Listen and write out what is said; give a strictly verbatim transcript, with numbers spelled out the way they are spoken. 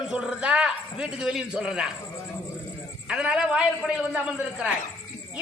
சொல்றதா, வீட்டுக்கு வெளியே சொல்றதா? அதனால வாயில் படையில் வந்து அமர்ந்திருக்கிறாய்.